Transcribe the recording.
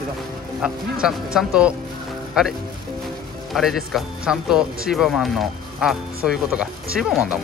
あ、ちゃんとあれですか、ちゃんとチーバマンの、あ、そういうことか、チーバマンだもん。